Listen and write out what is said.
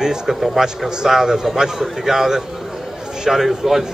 Isso, quando estão mais cansadas ou mais fatigadas, fecharem os olhos.